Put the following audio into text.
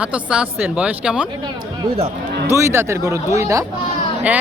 তো চাচ্ছেন, বয়স কেমন? দুই দাঁত। দুই দাঁতের গরু, দুই দাঁত।